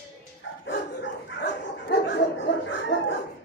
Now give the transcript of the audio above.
(no speech)